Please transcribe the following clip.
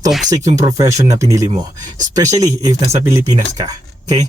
Toxic yung profession na pinili mo. Especially if nasa Pilipinas ka. Okay?